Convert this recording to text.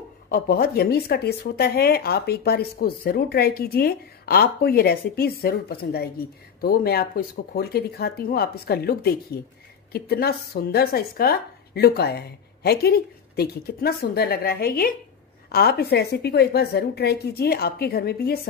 और बहुत यमी इसका टेस्ट होता है। आप एक बार इसको ज़रूर ट्राई कीजिए, आपको ये रेसिपी ज़रूर पसंद आएगी। तो मैं आपको इसको खोल के दिखाती हूँ, आप इसका लुक देखिए कितना सुंदर सा इसका लुक आया है, है कि नहीं? देखिए कितना सुंदर लग रहा है ये। आप इस रेसिपी को एक बार ज़रूर ट्राई कीजिए, आपके घर में भी ये।